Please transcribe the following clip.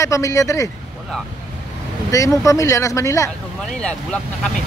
Ay, pamilya diri. Wala. Hindi mong pamilya nas Manila. Ano Manila, bulak na kami.